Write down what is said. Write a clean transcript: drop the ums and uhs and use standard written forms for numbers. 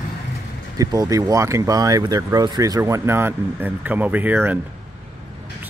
People will be walking by with their groceries or whatnot and come over here and